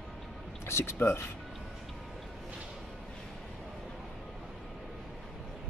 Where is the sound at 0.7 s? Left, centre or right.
Left.